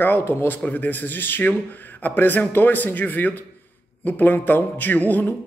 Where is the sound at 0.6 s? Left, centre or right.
Left.